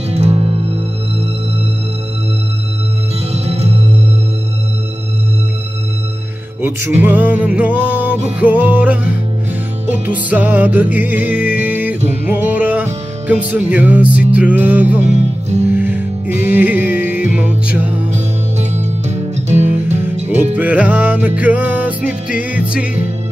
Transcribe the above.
От шума на много хора, от досада и умора, към съня си тръгвам и мълча. От пера на късни птици,